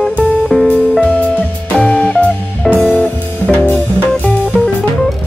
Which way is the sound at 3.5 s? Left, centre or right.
Left.